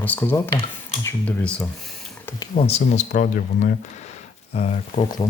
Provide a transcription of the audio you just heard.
Розказати. Значить, дивіться, такі ланци насправді вони крок.